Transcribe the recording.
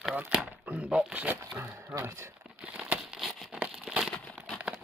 Can't unbox it. Right.